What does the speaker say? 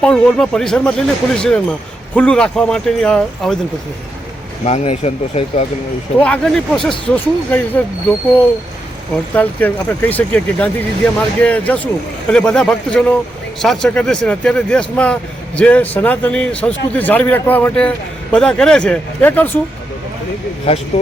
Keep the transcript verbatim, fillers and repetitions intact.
પણ હોલમાં પરિસરમાં લઈને પોલીસ સ્ટેશનમાં ખુલ્લું રાખવા માટેની આ આવેદનપત્ર છે. માંગ નહીં સંતોષાય તો આગળ તો આગળની પ્રોસેસ જોશું, કઈ રીતે લોકો હડતાલ કે આપણે કહી શકીએ કે ગાંધી વિદ્યા માર્ગે જશું, એટલે બધા ભક્તજનો સાથ સહકાર દેશે. અને અત્યારે દેશમાં જે સનાતની સંસ્કૃતિ જાળવી રાખવા માટે બધા કરે છે એ કરશું. ખાસ તો.